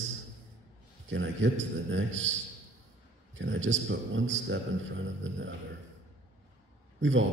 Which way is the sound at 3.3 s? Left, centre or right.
Right.